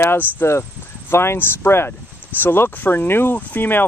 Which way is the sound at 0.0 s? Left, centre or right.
Left.